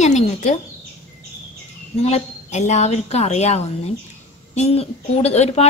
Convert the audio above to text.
ഞാൻ നിങ്ങളെ എല്ലാവർക്കും അറിയാവുന്ന, നിങ്ങൾ കൂടുതൽ ഒരുപാട്.